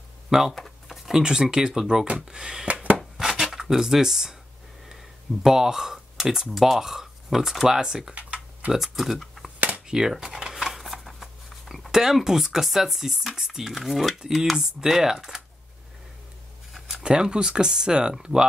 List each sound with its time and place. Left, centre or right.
0.3 s speech: centre
0.6 s computer keyboard: centre
1.2 s speech: centre
2.7 s a sound: right
3.0 s a sound: centre
3.5 s speech: centre
5.4 s speech: centre
8.1 s typing: right
8.7 s speech: centre
9.2 s a sound: centre
9.8 s shuffling cards: centre
11.9 s speech: centre
17.0 s speech: right